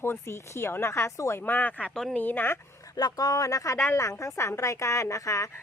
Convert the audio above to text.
โทนสีเขียวนะคะ สวยมากค่ะต้นนี้นะ แล้วก็นะคะด้านหลังทั้ง 3 รายการนะคะ